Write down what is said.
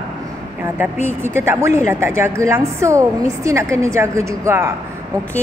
Tapi kita tak bolehlah tak jaga langsung. Mesti nak kena jaga juga. Okey.